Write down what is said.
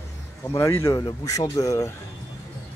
À mon avis, le bouchon de.